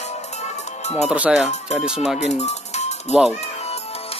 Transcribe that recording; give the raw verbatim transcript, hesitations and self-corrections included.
Motor saya jadi semakin wow.